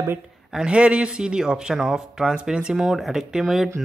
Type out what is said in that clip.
And here you see the option of transparency mode, addictive mode,